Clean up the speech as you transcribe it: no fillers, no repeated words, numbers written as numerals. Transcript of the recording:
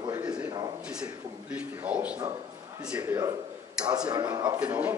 Vorher gesehen haben, diese kommt Licht hier raus, ne? Bis hierher. Da hat sie einmal abgenommen.